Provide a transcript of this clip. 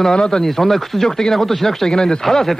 のあなたにそんな屈辱的なことしなくちゃいけないんですか？話せ。